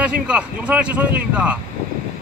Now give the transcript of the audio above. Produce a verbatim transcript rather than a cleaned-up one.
안녕하십니까, 용산알씨 손현정입니다.